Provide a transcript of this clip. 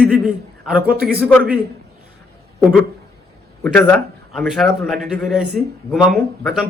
দিবি, আর কত কিছু করবি। উঠ উঠ, উঠে যা। আমি সারা রাত নাইট ডিউটি করে আইছি, ঘুমামু, বেতন।